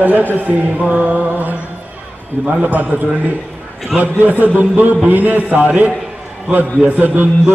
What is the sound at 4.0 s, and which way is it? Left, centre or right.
A man's voice, right.